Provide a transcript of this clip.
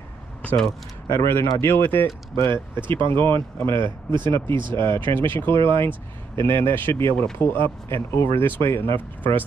So I'd rather not deal with it, but let's keep on going. I'm gonna loosen up these transmission cooler lines, and then that should be able to pull up and over this way enough for us.